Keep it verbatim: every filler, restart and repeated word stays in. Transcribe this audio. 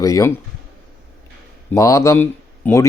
மாதம் முடி.